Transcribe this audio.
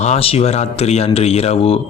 மகாசிவராத்திரி அன்று இரவு.